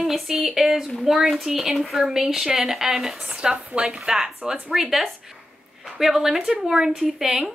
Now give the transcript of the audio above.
You see is warranty information and stuff like that. So let's read this. We have a limited warranty thing.